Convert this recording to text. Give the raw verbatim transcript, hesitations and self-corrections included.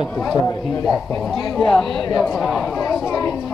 They turned the heat back on. Yeah.